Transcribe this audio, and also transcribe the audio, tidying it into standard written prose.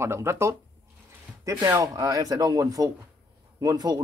Hoạt động rất tốt. Tiếp theo em sẽ đo nguồn phụ. Nguồn phụ.